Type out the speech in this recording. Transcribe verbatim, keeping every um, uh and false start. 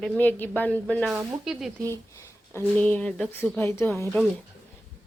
Maggi બાન બનાવવા મૂકી દીધી અને દક્ષુભાઈ જો અહીં રમે.